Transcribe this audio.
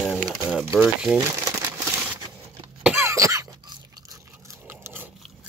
And Burger King.